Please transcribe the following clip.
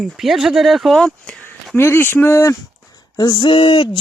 Pierwsze derecho mieliśmy z